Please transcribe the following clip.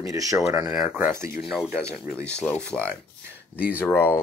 Me to show it on an aircraft that you know doesn't really slow fly. These are all